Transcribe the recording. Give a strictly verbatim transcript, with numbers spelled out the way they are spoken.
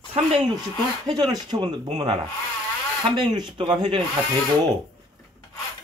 삼백육십 도 회전을 시켜보면 알아. 삼백육십 도가 회전이 다 되고.